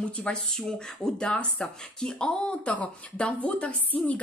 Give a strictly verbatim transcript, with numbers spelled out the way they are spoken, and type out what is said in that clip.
Motivation, audace, qui entre dans votre signe.